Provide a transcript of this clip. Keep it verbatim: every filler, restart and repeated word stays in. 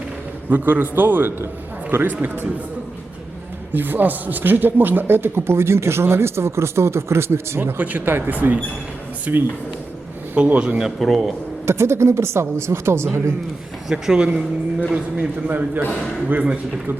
Використовуєте в корисних цілях. І в- А с- скажіть, як можна етику поведінки журналіста використовувати в корисних От цілях? почитайте свій, свій положення про. Так ви так і не представились, ви хто взагалі? Якщо ви не- не розумієте навіть, як визначити, хто.